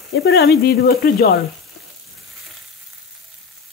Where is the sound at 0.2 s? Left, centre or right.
Left.